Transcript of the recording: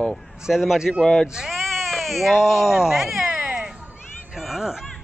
Say the magic words. Hey, wow. Better. Look at that.